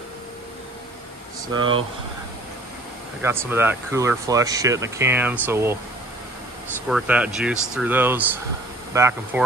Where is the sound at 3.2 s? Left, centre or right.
Centre.